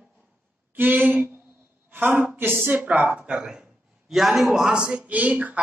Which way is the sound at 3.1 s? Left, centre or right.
Centre.